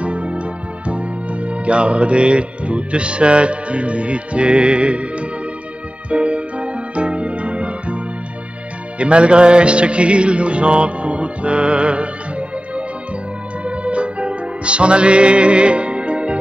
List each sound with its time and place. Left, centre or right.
0.0 s speech: right
6.0 s keyboard: right
8.9 s music: right